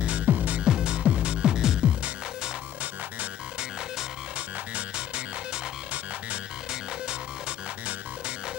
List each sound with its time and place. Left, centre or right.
0.0 s music: right
0.7 s music: right
0.9 s music: right
1.4 s music: right
4.9 s music: right